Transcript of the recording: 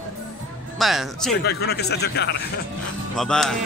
Beh, C'è qualcuno che sa giocare. Vabbè.